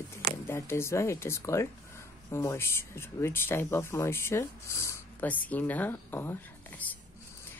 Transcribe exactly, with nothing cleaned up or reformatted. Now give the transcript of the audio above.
हैं। That is why it is called moisture. Which type of moisture? पसीना और ऐसे।